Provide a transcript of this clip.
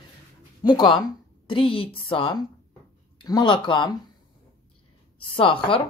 Мука, 3 яйца, молока, сахар.